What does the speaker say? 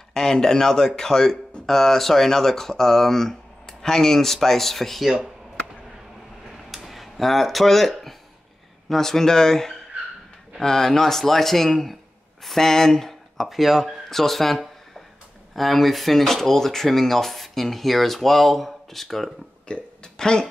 And another coat, sorry, another hanging space for here. Toilet, nice window, nice lighting, fan up here, exhaust fan. And we've finished all the trimming off in here as well. Just got to get to paint.